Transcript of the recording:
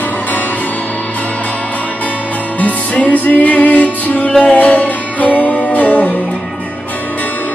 It's easy to let go.